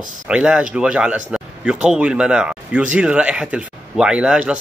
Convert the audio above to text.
علاج لوجع الأسنان، يقوي المناعة، يزيل رائحة الفم، وعلاج.